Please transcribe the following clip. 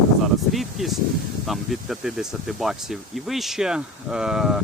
Зараз рідкість, там від 50 баксів і вище.